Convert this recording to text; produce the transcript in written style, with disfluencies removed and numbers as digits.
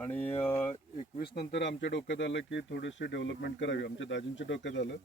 आणि 21 नंतर आमच्या डोक्यात आलं की थोडीशी डेव्हलपमेंट करावी. आमच्या दाजींच्या डोक्यात आलं.